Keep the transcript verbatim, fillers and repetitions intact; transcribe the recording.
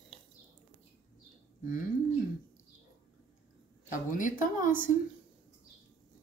Hum, tá bonita a massa, hein?